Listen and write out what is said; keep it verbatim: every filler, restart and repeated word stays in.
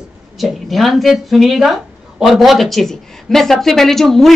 चलिए ध्यान से सुनिएगा और बहुत अच्छे से। मैं सबसे पहले जो मूल